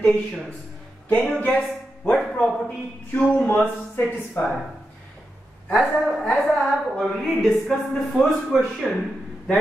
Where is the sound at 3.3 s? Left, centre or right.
Left.